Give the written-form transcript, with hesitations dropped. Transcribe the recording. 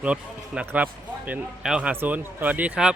รถนะครับเป็น L50 สวัสดีครับ